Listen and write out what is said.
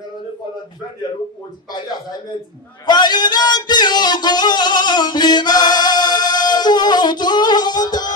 Lọ ní kọ́ lọ dìfẹ́ǹdì ẹ̀ ló kú, o ti parí assignment. فينبئكم بما كنتم.